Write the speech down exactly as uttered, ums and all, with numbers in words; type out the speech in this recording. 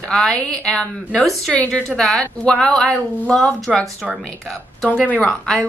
I am no stranger to that. While I love drugstore makeup, don't get me wrong, I